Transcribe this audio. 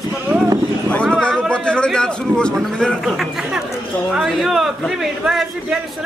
अब तपाईँको 32वटै जाँच सुरु होस् भन्नु मिलेन। यो फिल्म हिट भएपछि फेरि।